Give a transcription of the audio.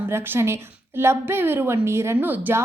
ಸಂರಕ್ಷಣೆ. ಲಭ್ಯವಿರುವ ನೀರನ್ನು.